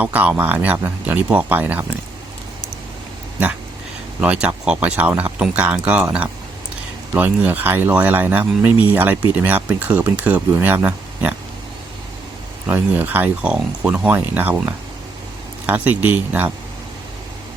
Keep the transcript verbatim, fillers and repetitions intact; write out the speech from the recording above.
เก่ามาไหมครับนะอย่างที่บอกไปนะครับนี่ นะ รอยจับขอบกระเช้านะครับ ตรงกลางก็นะครับ รอยเหงื่อใครรอยอะไรนะ มันไม่มีอะไรปิดเห็นไหมครับ เป็น curve เป็น curve อยู่ไหมครับนะเนี่ย รอยเหงื่อใครของคนห้อยนะครับผมนะ คลาสสิกดีนะครับ